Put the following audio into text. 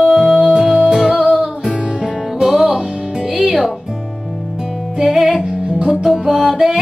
もういいよって言葉で。